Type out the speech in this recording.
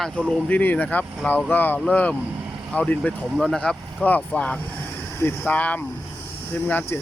โชว์รูมที่นี่นะครับ เราก็เริ่มเอาดินไปถมแล้วนะครับ ก็ฝาก ติดตามทีมงานเสีย